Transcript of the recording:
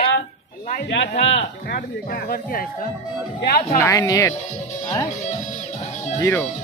क्या था? क्या था? 980।